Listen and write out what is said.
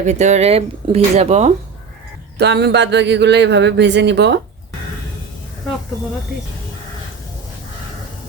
ভিতরে ভিজাবো। তো আমি বাদবাকিগুলো এভাবে ভেজে নিব। রক্ত।